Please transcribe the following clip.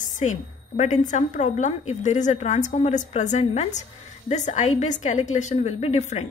Same. But in some problem, if there is a transformer is present means this I base calculation will be different.